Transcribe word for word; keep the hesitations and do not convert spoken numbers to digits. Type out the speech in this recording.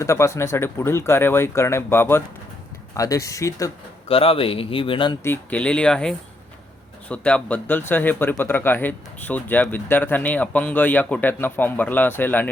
तपासणीसाठी पुढील कार्यवाही करण्याबाबत आदेशित करावे ही विनंती केलेली आहे. सो त्याबद्दलचं हे परिपत्रक आहे. सो ज्या विद्यार्थ्यांनी अपंग या कोट्यातनं फॉर्म भरला असेल आणि.